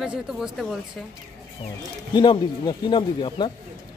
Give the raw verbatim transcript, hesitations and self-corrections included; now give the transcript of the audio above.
যেহেতু বসতে বলছে। কি নাম দিদি? না, কি নাম দিদি আপনার?